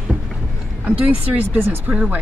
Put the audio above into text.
I'm doing serious business. Put it away.